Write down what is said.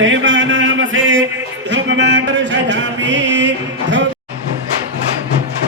దేవానామసే ధూపమాకర్షయామి.